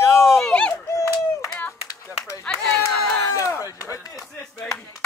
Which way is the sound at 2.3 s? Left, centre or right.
Left.